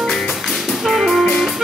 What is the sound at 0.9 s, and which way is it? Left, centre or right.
Music, centre.